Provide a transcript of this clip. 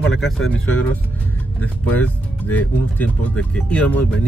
A la casa de mis suegros después de unos tiempos de que íbamos,